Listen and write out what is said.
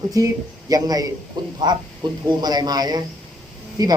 ที่ยังไงคุณพับคุณภูมิอะไรมาเนี่ย ที่แบบ